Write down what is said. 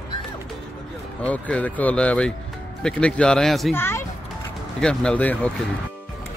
اوکے، دیکھو لے بھئی، پکنک جا رہے ہاں اسیں، ٹھیک ہے، ملدے ہاں۔ اوکے جی۔